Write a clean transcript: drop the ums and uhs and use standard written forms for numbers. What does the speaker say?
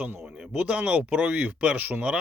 Шановні, Буданов провів першу нараду.